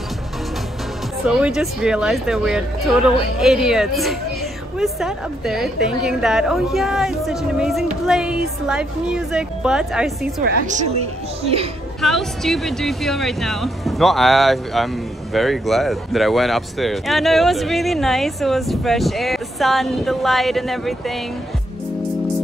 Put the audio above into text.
So we just realized that we're total idiots. We sat up there thinking that, oh yeah, it's such an amazing place, live music, but our seats were actually here. How stupid do you feel right now? No, I'm very glad that I went upstairs. Yeah, no, it was really nice. It was fresh air, the sun, the light and everything.